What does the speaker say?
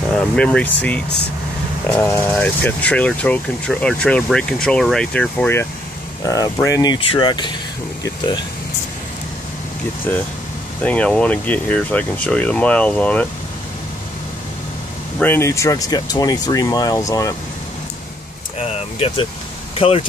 Memory seats. It's got trailer tow control or trailer brake controller right there for you. Brand new truck. Let me get the thing I want to get here so I can show you the miles on it. Brand new truck's got 23 miles on it. Got the color.